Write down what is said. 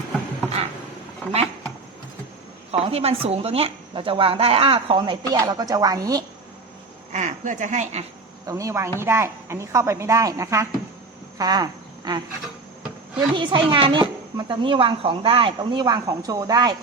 อ่ะเห็นไหม ของที่มันสูงตรงเนี้ย เราจะวางได้ของไหนเตี้ยเราก็จะวางอย่างนี้ เพื่อจะให้อ่ะตรงนี้วางอย่างนี้ได้ อันนี้เข้าไปไม่ได้นะคะ ค่ะอ่ะ พื้นที่ใช้งานเนี่ย มันตรงนี้วางของได้ ตรงนี้วางของโชว์ได้